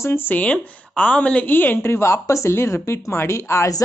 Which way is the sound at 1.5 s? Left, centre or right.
Left.